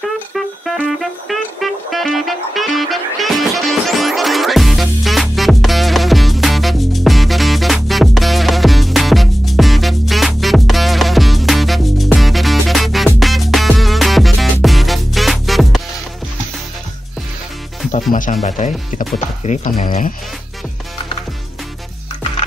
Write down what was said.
Tempat pemasangan baterai, kita putar kiri panelnya.